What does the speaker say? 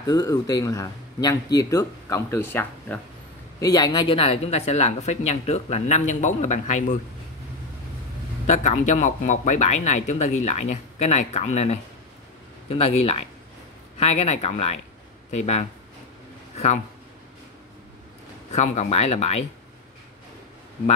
Cứ ưu tiên là nhân chia trước cộng trừ sau. Rồi. Như vậy ngay chỗ này là chúng ta sẽ làm cái phép nhân trước là 5 nhân 4 là bằng 20. Ta cộng cho 1177 này chúng ta ghi lại nha. Cái này cộng này này. Chúng ta ghi lại. Hai cái này cộng lại thì bằng 0. 0 cộng 7 là 7.